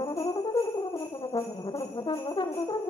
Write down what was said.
(no speech)